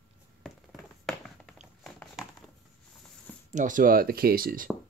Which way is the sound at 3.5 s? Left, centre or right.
Right.